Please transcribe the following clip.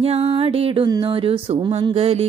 ഞാടിടുന്നൊരു Sumangali.